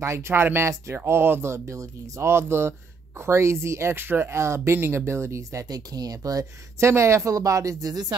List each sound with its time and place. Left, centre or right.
0.0 s speech: right
6.8 s speech: right